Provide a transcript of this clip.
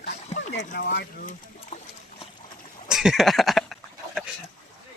Water.